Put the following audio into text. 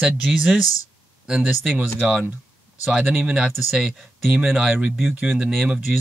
Said Jesus, and this thing was gone. So I didn't even have to say, demon, I rebuke you in the name of Jesus.